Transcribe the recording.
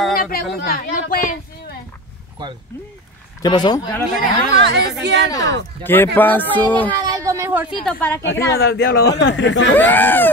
Una pregunta, no puede. ¿Cuál? ¿Qué pasó? Mira, es cierto. ¿Qué pasó? No puede dejar algo mejorcito para que grabe. El diablo.